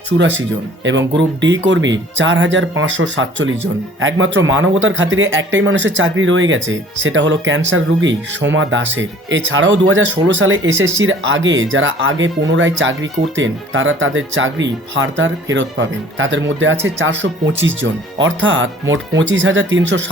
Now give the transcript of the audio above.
84 জন এবং group D কর্মী 4547 জন। একমাত্র মানবতার খাতিরে একটাই মানুষের চাকরি রয়ে গেছে, সেটা হলো ক্যান্সার রোগী সোমা দাসের। এছাড়াও 2016 সালে এসএসসির আগে যারা আগে পুনরায় চাকরি করতেন, তারা তাদের চাকরি ফার্দার ফেরত পাবেন। তাদের মধ্যে আছে 425 জন, অর্থাৎ মোট 25,300।